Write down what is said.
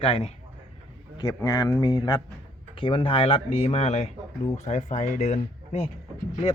ใกล้นี่ เก็บงานมีรัดเคเบิลไทรัดดีมากเลย ดูสายไฟเดินนี่เรียบ